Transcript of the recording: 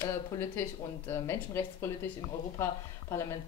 Politisch und menschenrechtspolitisch im Europaparlament.